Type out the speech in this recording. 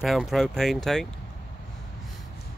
Pound propane tank.